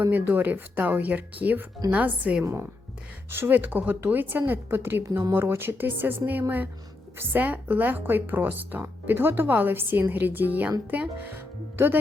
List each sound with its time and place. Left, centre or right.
0.0 s speech: right
2.4 s speech: right
5.0 s speech: right
5.3 s speech: right